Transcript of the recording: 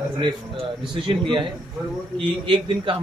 हमने डिसीजन लिया है कि एक दिन का।